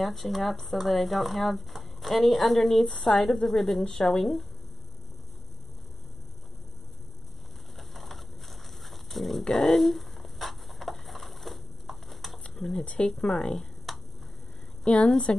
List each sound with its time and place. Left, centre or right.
0.0 s speech: centre
7.7 s a sound: centre
12.5 s speech: centre
12.8 s speech: centre
13.9 s a sound: centre
14.9 s speech: centre